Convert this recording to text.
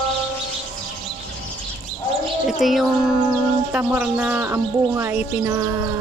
Ito yung tamar na ang bunga ay.